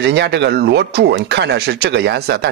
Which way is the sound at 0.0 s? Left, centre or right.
Right.